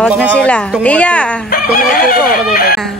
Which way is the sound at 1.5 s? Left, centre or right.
Left.